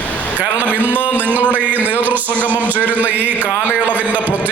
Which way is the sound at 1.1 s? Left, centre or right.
Right.